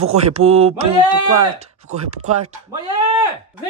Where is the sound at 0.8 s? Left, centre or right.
Right.